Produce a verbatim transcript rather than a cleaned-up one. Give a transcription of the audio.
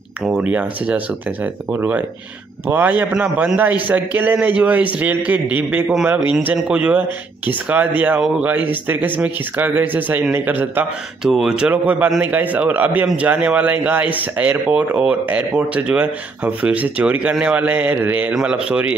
और यहाँ से जा सकते हैं शायद। और भाई भाई अपना बंदा इस अकेले ने जो है इस रेल के डिब्बे को मतलब इंजन को जो है खिसका दिया। और गाइस इस तरीके से मैं खिसका कर इसे सही नहीं कर सकता, तो चलो कोई बात नहीं गाइस। और अभी हम जाने वाले हैं गाइस एयरपोर्ट, और एयरपोर्ट से जो है हम फिर से चोरी करने वाले हैं रेल, मतलब सॉरी।